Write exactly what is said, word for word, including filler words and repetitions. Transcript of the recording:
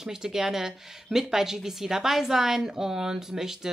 Ich möchte gerne mit bei G V C dabei sein und möchte